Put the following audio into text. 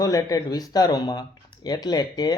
Isolated વિસ્તારોમાં, એટલે કે.